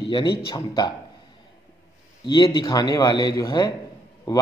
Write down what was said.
यानी क्षमता, ये दिखाने वाले जो है।